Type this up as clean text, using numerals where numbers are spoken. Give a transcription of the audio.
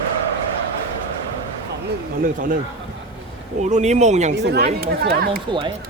2-1 2-1 2-1โอ้ลูกนี้มงอย่างสวย มองสวยมองสวย